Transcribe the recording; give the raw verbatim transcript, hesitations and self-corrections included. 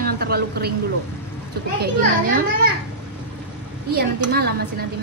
Jangan terlalu kering dulu. Cukup kayak gini aja. Iya, nanti malam, masih nanti.